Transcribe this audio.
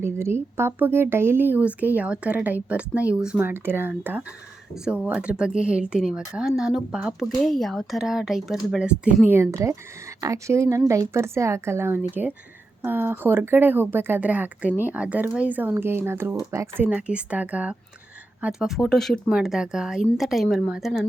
ಮಾಡಿದ್ರಿ ಪಾಪುಗೆ ಡೈಲಿ ಯೂಸ್ಗೆ ಯಾವ ಥರ ಡೈಪರ್ಸ್ನ ಯೂಸ್ ಮಾಡ್ತೀರಾ ಅಂತ. ಸೊ ಅದ್ರ ಬಗ್ಗೆ ಹೇಳ್ತೀನಿ ಇವಾಗ. ನಾನು ಪಾಪುಗೆ ಯಾವ ಥರ ಡೈಪರ್ಸ್ ಬಳಸ್ತೀನಿ ಅಂದರೆ, ಆ್ಯಕ್ಚುಲಿ ನಾನು ಡೈಪರ್ಸೇ ಹಾಕಲ್ಲ ಅವನಿಗೆ. ಹೊರಗಡೆ ಹೋಗಬೇಕಾದ್ರೆ ಹಾಕ್ತೀನಿ. ಅದರ್ವೈಸ್ ಅವನಿಗೆ ಏನಾದರೂ ವ್ಯಾಕ್ಸಿನ್ ಹಾಕಿಸಿದಾಗ ಅಥವಾ ಫೋಟೋಶೂಟ್ ಮಾಡಿದಾಗ ಇಂಥ ಟೈಮಲ್ಲಿ ಮಾತ್ರ ನಾನು.